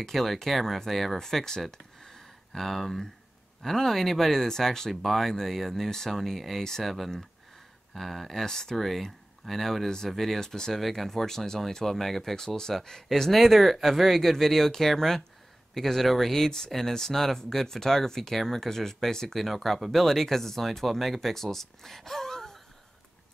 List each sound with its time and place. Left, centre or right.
0.0 s speech: centre
1.7 s a sound: centre
3.6 s speech: centre